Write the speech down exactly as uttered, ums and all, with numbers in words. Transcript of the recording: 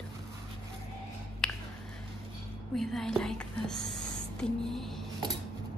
Whether I like this thingy.